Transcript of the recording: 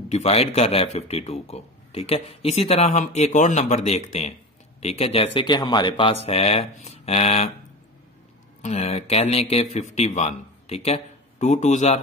Divide कर रहा है 52 को, ठीक है। इसी तरह हम एक और नंबर देखते हैं, ठीक है, जैसे कि हमारे पास है कह लें कि 51, ठीक है, 2 2 ज़ार।